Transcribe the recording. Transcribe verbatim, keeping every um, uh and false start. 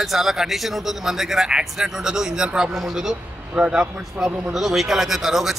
చాలా కండిషన్ ఉంటుంది మన దగ్గర. యాక్సిడెంట్ ఉండదు, ఇంజన్ ప్రాబ్లం ఉండదు, డాక్యుమెంట్స్ ప్రాబ్లం ఉండదు. వెహికల్ అయితే తరోగా.